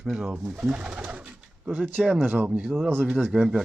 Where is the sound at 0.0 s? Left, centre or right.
Centre.